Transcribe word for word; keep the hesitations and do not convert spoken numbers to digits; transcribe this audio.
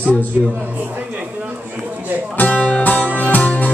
See those go.